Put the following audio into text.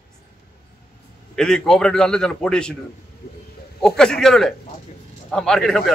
ఇది కోఆపరేటివ్ దాంట్లో దాన్ని పోటీ చేసిండు, ఒక్క సీట్ గెలవలే. ఆ మార్కెట్ కమిటీ.